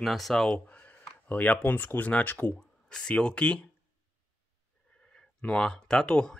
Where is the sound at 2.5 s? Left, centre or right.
Centre.